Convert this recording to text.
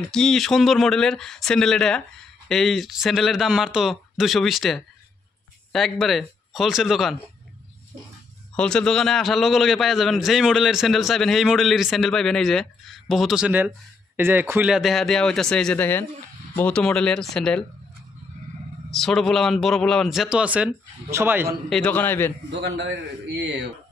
কি সুন্দর মডেলের স্যান্ডেল এটা। এই স্যান্ডেলের দাম মাত্র 220 টাকা, একবারে হোলসেল দোকান। হোলসেল দোকানে আসার লগে লগে পাওয়া যাবেন, যেই মডেলের স্যান্ডেল চাইবেন সেই মডেলের স্যান্ডেল পাইবেন। এই যে বহুত স্যান্ডেল, এই যে খুইলা দেখা দেওয়া হইতেছে, এই যে দেখেন বহুত মডেলের স্যান্ডেল। ছোট পোলাবান বড় পোলাবান যত আছেন সবাই এই দোকানে আইবেন। দোকানদারের ইয়ে।